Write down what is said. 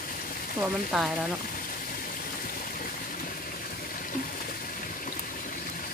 เพราะว่ามันตายแล้วเนาะ